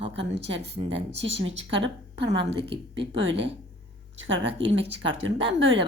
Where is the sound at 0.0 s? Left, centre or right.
Right.